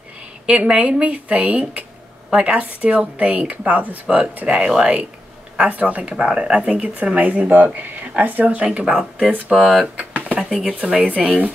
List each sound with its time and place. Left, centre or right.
0.5 s speech: right
4.5 s speech: centre
9.5 s speech: centre
9.9 s drawer open or close: right
10.5 s speech: centre
11.1 s speech: right